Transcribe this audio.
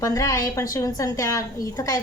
15 आहे, पण शिवून त्या इथं काय.